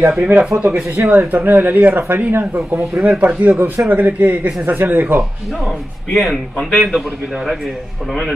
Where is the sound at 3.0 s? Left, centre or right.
Right.